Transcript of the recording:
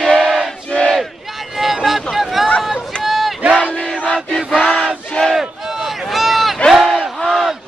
يمشي. يلي ما بتفهمش، يلي ما بتفهمش. ارحل.